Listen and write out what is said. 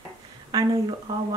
I know you all